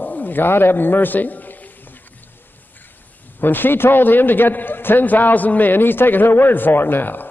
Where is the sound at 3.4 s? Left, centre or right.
Left.